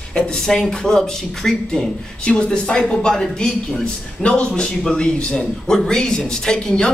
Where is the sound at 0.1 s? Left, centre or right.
Centre.